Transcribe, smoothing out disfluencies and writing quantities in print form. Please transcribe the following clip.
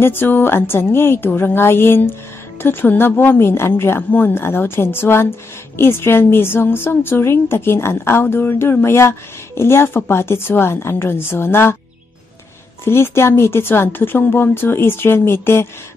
Chu an chan ngei tur a ngaiin thuthlunna bawmin an riah hmun a lo thlen chuan Israel mi zawng zawng chu ring takin an au dur dur mai a, Elia fapa te chuan an rawn zawn a. Philistia mite chuan thuthlung bawm chu Israel mite.